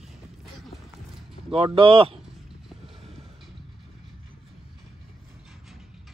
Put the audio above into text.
Good.